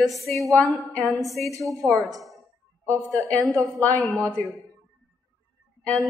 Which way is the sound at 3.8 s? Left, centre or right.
Centre.